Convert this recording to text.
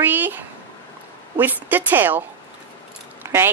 With the tail, right?